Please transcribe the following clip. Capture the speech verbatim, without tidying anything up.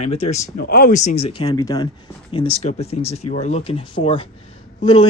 But there's you know, always things that can be done in the scope of things if you are looking for little.